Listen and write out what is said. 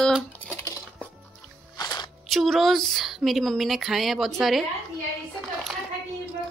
चूरोज मेरी मम्मी ने खाए हैं बहुत सारे।